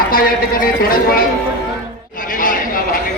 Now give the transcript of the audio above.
आता या ठिकाणी थोड्याच वेळात झालेला आहे.